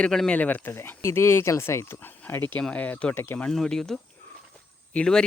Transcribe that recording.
ಬೇರುಗಳ ಮೇಲೆ ಬರ್ತದೆ. ಇದೇ ಕೆಲಸ ಆಯಿತು. ಅಡಿಕೆ ತೋಟಕ್ಕೆ ಮಣ್ಣು ಹೊಡೆಯುವುದು, ಇಳುವರಿ.